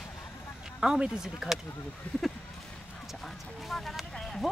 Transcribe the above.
आओ मैं तुझे दिखाती हूँ। आजा आजा। वो।